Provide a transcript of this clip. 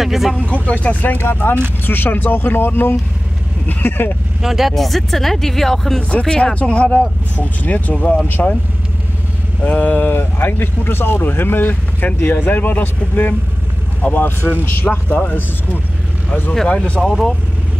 Wir machen, guckt euch das Lenkrad an. Zustand ist auch in Ordnung. Ja, und der hat die Sitze, ne, die wir auch im Coupé haben. Sitzheizung hat er, funktioniert sogar anscheinend. Eigentlich gutes Auto. Himmel, kennt ihr ja selber das Problem. Aber für einen Schlachter ist es gut. Also geiles Auto.